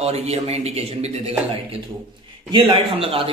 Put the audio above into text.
और ये हमें इंडिकेशन भी दे देगा लाइट के थ्रू। ये लाइट हम लगा देंगे।